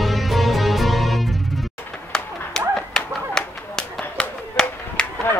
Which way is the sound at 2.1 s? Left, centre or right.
Centre.